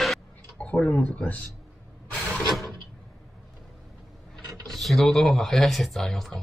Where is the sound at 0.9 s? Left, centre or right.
Left.